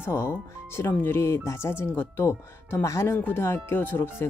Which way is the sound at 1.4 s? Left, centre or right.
Left.